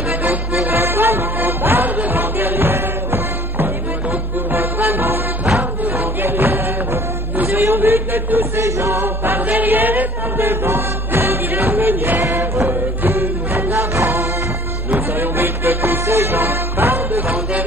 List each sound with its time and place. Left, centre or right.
0.2 s music: right
7.5 s a sound: right
8.5 s music: right
9.0 s music: right
13.0 s music: right
14.9 s music: right